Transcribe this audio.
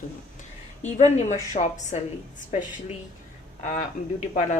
Even ನಿಮ್ಮ ಶಾಪ್ಸಲ್ಲಿ, specially beauty parlour.